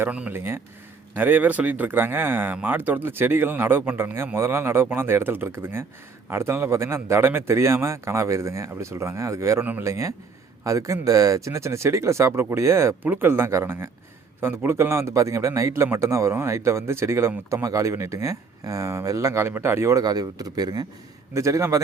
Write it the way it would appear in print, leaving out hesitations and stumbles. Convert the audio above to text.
வேற ஒன்றும் இல்லைங்க. நிறைய பேர் சொல்லிகிட்டு இருக்கிறாங்க, மாடி தோட்டத்தில் செடிகள்லாம் நடவு பண்ணுறானுங்க. முதல் நாள் நடவு பண்ணால் அந்த இடத்துல இருக்குதுங்க, அடுத்த நாள் பார்த்தீங்கன்னா அந்த தடமே தெரியாமல் காணா போயிருதுங்க அப்படி சொல்கிறாங்க. அதுக்கு வேற ஒன்றும் இல்லைங்க, அதுக்கு இந்த சின்ன சின்ன செடிகளை சாப்பிடக்கூடிய புழுக்கள் தான் காரணங்க. ஸோ அந்த புழுக்கள்லாம் வந்து பார்த்திங்க அப்படின்னா நைட்டில் மட்டும்தான் வரும். நைட்டில் வந்து செடிகளை மொத்தமாக காலி பண்ணிட்டுங்க, எல்லாம் காலி பண்ணிட்டு அடியோடு காலி விட்டுட்டு போயிருங்க. இந்த செடிலாம்.